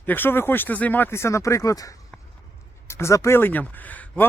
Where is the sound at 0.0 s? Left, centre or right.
Left.